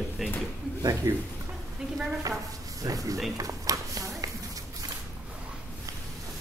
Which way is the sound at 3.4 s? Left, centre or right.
Right.